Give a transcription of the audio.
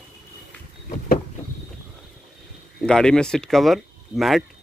गाड़ी में seat cover, mat.